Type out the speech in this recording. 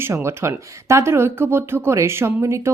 সংগঠন। তাদের ঐক্যবদ্ধ করে সম্মিলিত।